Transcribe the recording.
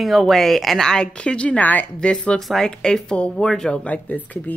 Away, and I kid you not, this looks like a full wardrobe. Like this could be